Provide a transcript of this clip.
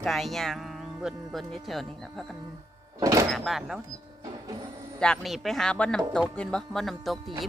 กายยางเบิ่นเบิ่นอยู่แถวนี้นะพากัน หาบ้านแล้วนี่ จากนี่ไปหาบ่อนน้ำตกเห็นบ่บ่อนน้ำตกที่